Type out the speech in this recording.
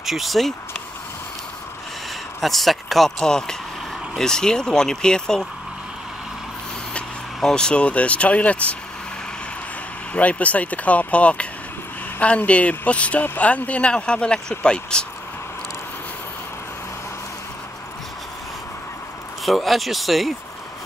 You see, that second car park is here, the one you pay for. Also there's toilets right beside the car park and a bus stop, and they now have electric bikes. So as you see,